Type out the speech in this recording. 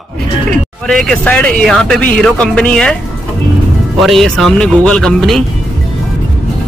और एक इस साइड यहाँ पे भी हीरो कंपनी है और ये सामने गूगल कंपनी।